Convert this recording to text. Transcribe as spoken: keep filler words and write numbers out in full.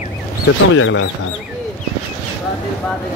कितना बजे अगला था?